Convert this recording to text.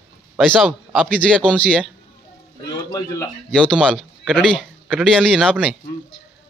भाई साहब, आपकी जगह कौन सी है? यवतमाल जिला। यवतमाल। कटड़ी, कटड़ियाँ ली है ना आपने?